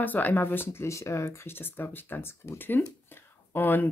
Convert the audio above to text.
So einmal wöchentlich kriege ich das, glaube ich, ganz gut hin. Und